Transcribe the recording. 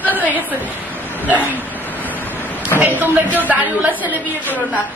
হয়ে গেছে। এই তোমরা কেউ দাড়িওয়ালা ছেলে বিয়ে করো না।